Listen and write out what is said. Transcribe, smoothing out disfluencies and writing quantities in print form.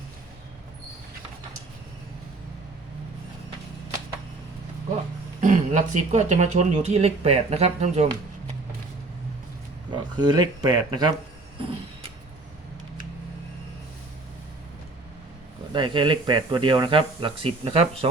ก็ หลักสิบก็จะมาชนอยู่ที่เลข8นะครับท่านผู้ชม ก็คือเลข8นะครับ ก็ได้แค่เลข8ตัวเดียวนะครับ หลัก10นะครับ